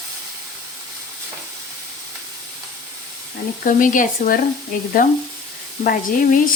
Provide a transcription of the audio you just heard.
आणि कमी गॅसवर एकदम भाजी मी.